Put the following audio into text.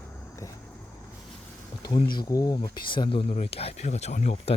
네. 돈 주고 뭐 비싼 돈으로 이렇게 할 필요가 전혀 없다.